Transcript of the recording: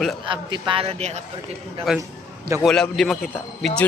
Wala. Abdi para diya ka perti pong Dako wala di makita. Video.